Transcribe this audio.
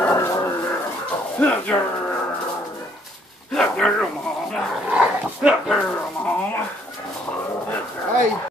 Good girl. Good girl, mama. Good girl, mama. Good girl. Hey.